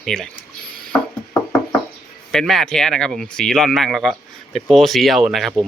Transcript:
นี่แหละ เป็นแม่แท้นะครับผมสีร่อนมากแล้วก็ไปโปสีเอานะครับผม